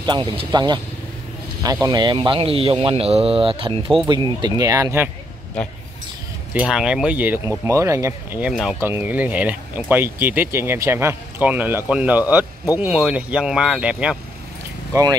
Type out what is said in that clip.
Trăng, tỉnh Sóc Trăng nha. Hai con này em bán đi ông anh ở thành phố Vinh, tỉnh Nghệ An ha. Đây. Thì hàng em mới về được một mớ này anh em. Anh em nào cần liên hệ này, em quay chi tiết cho anh em xem ha. Con này là con NS40 này, Yanmar đẹp nha. Con này.